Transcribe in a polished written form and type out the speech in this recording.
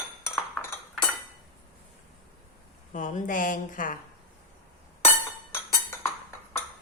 หอมแดงค่ะ